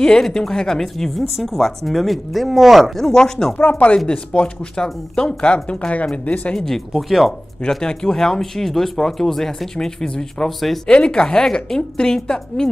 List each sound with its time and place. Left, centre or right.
0.0 s a woman's voice: centre
3.0 s speech: centre
3.5 s chopping: left
4.1 s a woman's voice: left
6.2 s chopping: left
6.5 s speech: centre
6.9 s a woman's voice: centre
7.7 s a woman's voice: centre